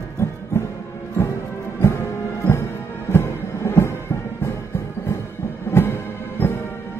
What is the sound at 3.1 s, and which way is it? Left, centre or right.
Music, left.